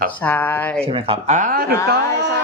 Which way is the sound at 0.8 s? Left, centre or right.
Right.